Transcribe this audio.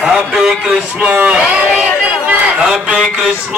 Happy Christmas, happy Christmas.